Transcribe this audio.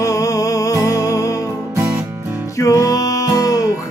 Κι ο